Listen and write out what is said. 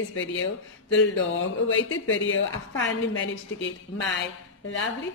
Video, the long-awaited video. I finally managed to get my lovely